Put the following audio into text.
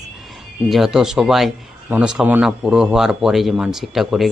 যত সবাই মনস্কামনা পুরো হওয়ার পরে যে মানসিকটা করে।